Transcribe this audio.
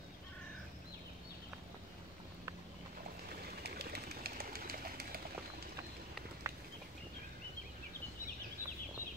(no speech)